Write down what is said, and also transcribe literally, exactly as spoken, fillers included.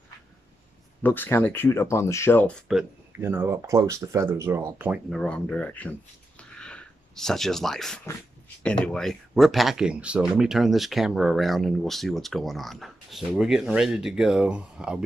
Looks kinda cute up on the shelf, but you know, up close the feathers are all pointing the wrong direction. Such is life. Anyway, we're packing, so let me turn this camera around and we'll see what's going on. So we're getting ready to go. I'll be